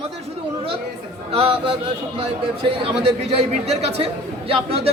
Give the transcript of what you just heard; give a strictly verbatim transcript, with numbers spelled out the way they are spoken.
আমাদের শুধু অনুরোধ আহ, সেই আমাদের বিজয়ী বীরদের কাছে যে আপনাদের।